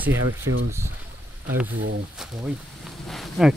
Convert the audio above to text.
See how it feels overall, shall we?